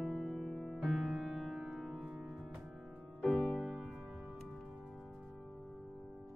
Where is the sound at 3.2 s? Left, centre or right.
Centre.